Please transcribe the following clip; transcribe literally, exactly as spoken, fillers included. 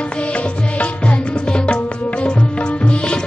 चैतन्य.